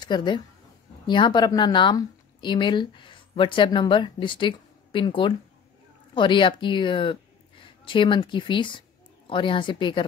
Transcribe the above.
कर दे। यहाँ पर अपना नाम, email, WhatsApp number, district, pin code और ये आपकी 6 मंथ की फ़ीस और यहाँ से पे कर।